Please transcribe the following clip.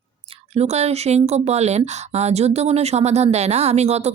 Lukashenko বলেন, যুদ্ধ কোনো সমাধান দেয় না। আমি গত।